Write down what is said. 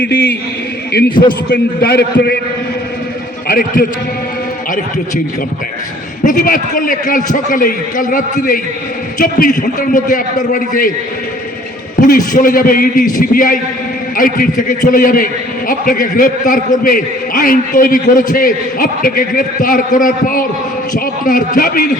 ED, enforcement directorate, আরেকটি হচ্ছে income tax. প্রতিবাদ করলে কাল সকালেই, কাল রাত্রিরেই 24 ঘন্টার মধ্যে আপনার বাড়িতে পুলিশ চলে যাবে, ED, CBI, IT থেকে চলে যাবে, আপনাকে গ্রেপ্তার করবে। আইন তৈরি করেছে, আপনাকে গ্রেপ্তার করার পর আপনার জামিন।